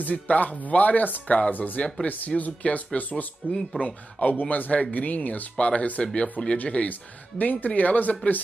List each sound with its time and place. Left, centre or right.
0.0 s speech: left
1.2 s speech: left
1.5 s speech: left